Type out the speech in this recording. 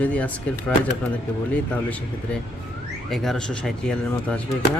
যদি আজকের প্রাইস আপনাদেরকে বলি তাহলে সেক্ষেত্রে 1160 রিয়ালের মতো আসবে।